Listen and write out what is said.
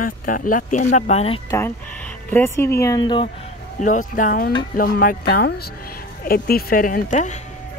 Las tiendas van a estar recibiendo los markdowns diferentes.